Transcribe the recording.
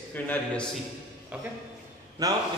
Furnariaceae. Okay. Now